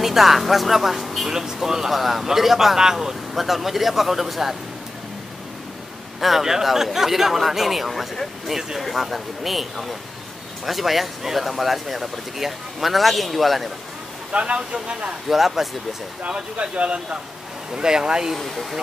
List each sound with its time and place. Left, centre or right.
0.0 s speech: centre
3.3 s speech: centre
6.2 s speech: centre
14.3 s speech: right
15.2 s speech: centre
16.2 s speech: right
17.7 s speech: centre
18.4 s speech: centre